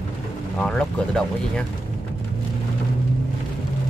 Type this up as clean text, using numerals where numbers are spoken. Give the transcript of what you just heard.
Đó, nó lốc cửa tự động cái gì nhá.